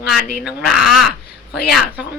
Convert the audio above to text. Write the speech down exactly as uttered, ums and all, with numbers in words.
งานดีน้องลาเขาอยากท่อง